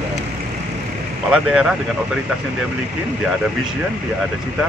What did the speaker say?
Kepala daerah dengan otoritas yang dia miliki, dia ada vision, dia ada cita.